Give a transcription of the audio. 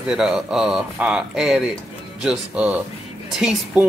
That I added just a teaspoon.